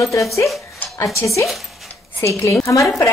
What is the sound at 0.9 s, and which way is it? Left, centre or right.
A woman's voice, left.